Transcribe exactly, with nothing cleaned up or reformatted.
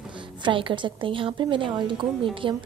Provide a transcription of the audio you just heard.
Fry कर सकते हैं। यहाँ पर मैंने ऑयल को मीडियम।